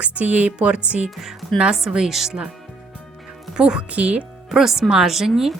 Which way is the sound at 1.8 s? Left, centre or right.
Centre.